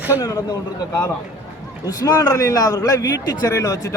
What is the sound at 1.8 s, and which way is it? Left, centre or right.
A man's voice, left.